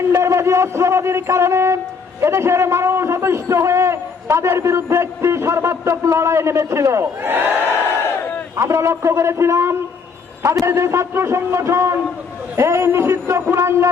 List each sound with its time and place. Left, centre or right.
0.1 s a man's voice: right
7.2 s crowd: right
8.5 s a man's voice: right